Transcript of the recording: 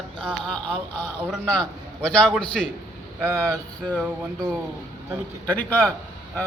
ಅವರನ್ನು ವಜಾಗೊಳಿಸಿ ಒಂದು ತನಿಖಾ.